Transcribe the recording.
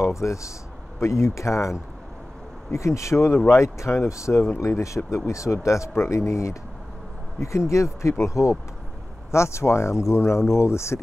This, but you can. You can show the right kind of servant leadership that we so desperately need. You can give people hope. That's why I'm going around all the cities.